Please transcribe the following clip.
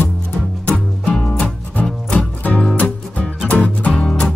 (no speech)